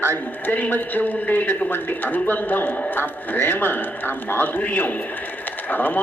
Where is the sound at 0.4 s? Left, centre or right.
Left.